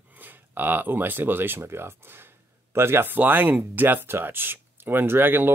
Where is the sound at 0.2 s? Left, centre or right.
Right.